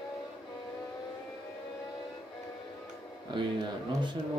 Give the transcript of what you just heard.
Habilidad, no observo.